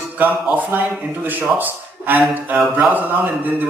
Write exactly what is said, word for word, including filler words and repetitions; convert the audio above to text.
Come offline into the shops and uh, browse around, and then they